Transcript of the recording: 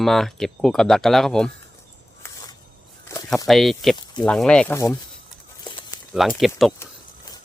มาเก็บกู้กับดักกันแล้วครับผม ครับไปเก็บหลังแรกครับผม หลังเก็บตก